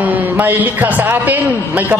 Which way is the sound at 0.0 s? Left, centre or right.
Right.